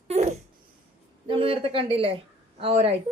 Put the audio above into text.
നമ്മൾ നേരത്തെ കണ്ടില്ലേ ആ ഒരു.